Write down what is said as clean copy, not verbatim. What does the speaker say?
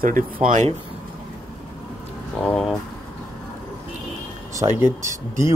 35. So I get dy.